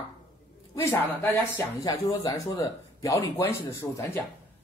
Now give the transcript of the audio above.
为啥呢？大家想一下，就说咱说的表里关系的时候，咱讲。